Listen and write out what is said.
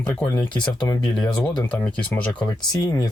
Прикольні якісь автомобілі, я згоден, там якісь, може, колекційні.